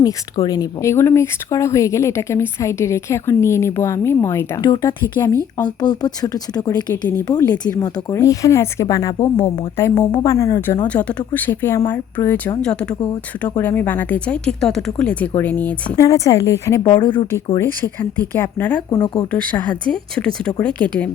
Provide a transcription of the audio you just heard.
Mixed করে নিব। এগুলো মিক্সড করা হয়ে গেলে এটাকে আমি সাইডে রেখে এখন নিয়ে নিব আমি ময়দা। ডোটা থেকে আমি অল্প অল্প ছোট ছোট করে কেটে নিব লেচির মতো করে। এখানে আজকে বানাবো মোমো, তাই মোমো বানানোর জন্য যতটুকু শেপে আমার প্রয়োজন, যতটুকু ছোট করে আমি বানাতে চাই ঠিক ততটুকু লেচি করে নিয়েছি। আপনারা চাইলে এখানে বড় রুটি করে সেখান থেকে আপনারা কোনো কৌটোর সাহায্যে ছোট ছোট করে কেটে